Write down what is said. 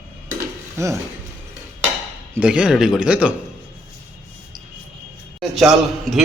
হ্যাঁ, দেখে রেডি করি, তাই তো? চাল ধুয়ে।